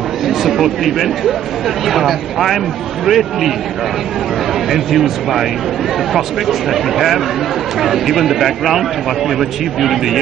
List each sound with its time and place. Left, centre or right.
0.3 s speech: centre
4.6 s speech: centre